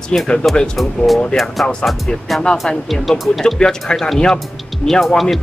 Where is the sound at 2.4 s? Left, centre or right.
Centre.